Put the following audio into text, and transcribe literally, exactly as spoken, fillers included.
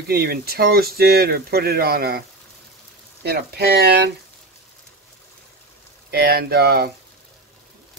You can even toast it or put it on a in a pan and uh,